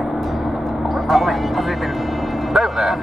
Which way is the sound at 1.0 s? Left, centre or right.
Centre.